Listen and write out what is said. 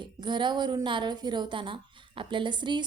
घरावरून नारळ फिरवताना आपल्याला श्री.